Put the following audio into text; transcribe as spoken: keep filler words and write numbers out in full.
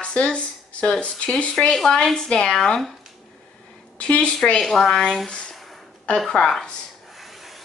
So it's two straight lines down, two straight lines across.